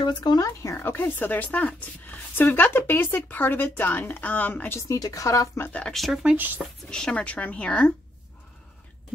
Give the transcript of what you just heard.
What's going on here. Okay, so there's that. So we've got the basic part of it done. I just need to cut off the extra of my shimmer trim here.